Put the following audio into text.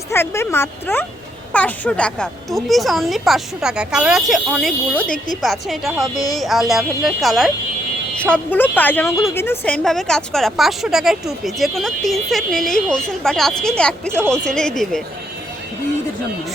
থাকবে মাত্র 500 টাকা, two piece only 500 টাকা। কালার আছে অনেকগুলো, দেখতেই পাচ্ছেন। এটা হবে ল্যাভেন্ডার কালার। সবগুলো পায়জামাগুলো কিন্তু সেমভাবে কাজ করা। 500 টাকায় টু পিস, যে কোনো তিন সেট নিলেই হোলসেল, বাট আজকে কিন্তু এক পিসে হোলসেলেই দিবে। শুধু ঈদের জন্য।